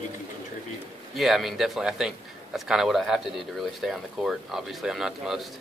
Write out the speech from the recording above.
You can contribute? Yeah, I mean, definitely. I think that's kind of what I have to do to really stay on the court. Obviously, I'm not the most